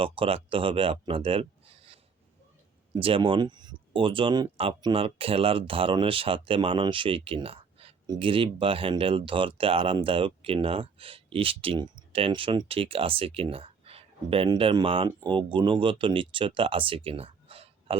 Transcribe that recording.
লক্ষ্য রাখতে হবে আপনাদের, যেমন ওজন আপনার খেলার ধারণের সাথে মানানসই কিনা, গ্রিপ বা হ্যান্ডেল ধরতে আরামদায়ক কিনা, স্ট্রিং টেনশন ঠিক আছে কিনা, ব্যান্ডের মান ও গুণগত নিশ্চয়তা আছে কিনা।